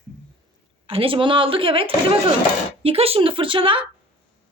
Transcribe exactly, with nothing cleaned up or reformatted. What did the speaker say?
Anneciğim onu aldık evet. Hadi bakalım. Yıka şimdi, fırçala.